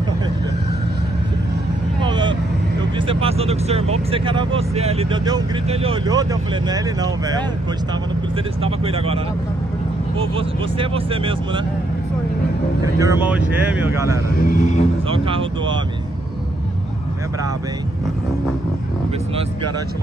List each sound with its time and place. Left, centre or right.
2.0 s vehicle: centre
3.0 s speech: centre
8.6 s speech: centre
13.0 s speech: centre
14.4 s a man's voice: left
15.0 s speech: centre